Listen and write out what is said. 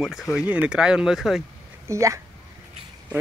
មើលឃើញនៅក្រៅមិនមើលឃើញយ៉ា។